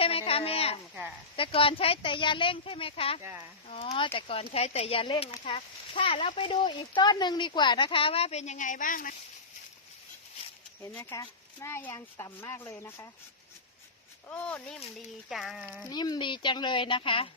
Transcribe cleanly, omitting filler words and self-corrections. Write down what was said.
ช่ไหมคะแม่ ค่ะ แต่ก่อนใช้แต่ยาเร่งใช่ไหมคะ จ้า อ๋อแต่ก่อนใช้แต่ยาเร่งนะคะ ค่ะเราไปดูอีกต้นหนึ่งดีกว่านะคะ ว่าเป็นยังไงบ้างนะ เห็นไหมคะ หน้ายางต่ำมากเลยนะคะ โอ้ นิ่มดีจัง นิ่มดีจังเลยนะคะ